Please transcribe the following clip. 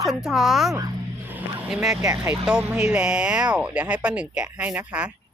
คนท้อง นี่แม่แกะไข่ต้มให้แล้ว เดี๋ยวให้ป้าหนึ่งแกะให้นะคะ